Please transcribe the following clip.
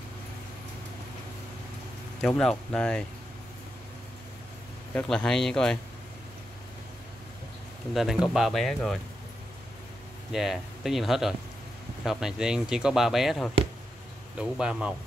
Trốn đâu? Đây. Rất là hay nha các bạn. Chúng ta đang có 3 bé rồi. Yeah, tất nhiên là hết rồi. Hộp này đang chỉ có 3 bé thôi. Đủ 3 màu.